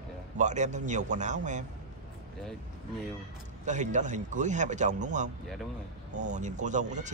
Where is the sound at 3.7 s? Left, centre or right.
Right.